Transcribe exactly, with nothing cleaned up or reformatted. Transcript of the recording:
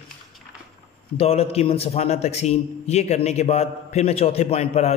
दौलत की मुनसफाना तकसीम। ये करने के बाद फिर मैं चौथे पॉइंट पर आ।